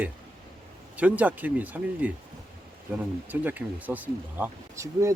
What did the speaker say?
전자케미 312, 저는 전자케미를 썼습니다. 지구에.